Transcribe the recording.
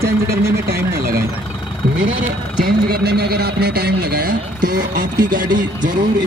Change करने में time ना लगाएं। मिरर चेंज करने में अगर आपने टाइम लगाया तो आपकी गाड़ी जरूर।